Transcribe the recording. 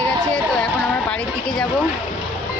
গেছে, তো এখন আমরা বাড়ির দিকে যাব।